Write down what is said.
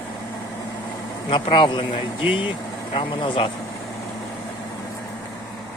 Направлення дії прямо назад.